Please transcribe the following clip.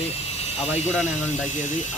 ആ ബൈക്കൂടാണ് ഞങ്ങൾ ഉണ്ടാക്കിയത്.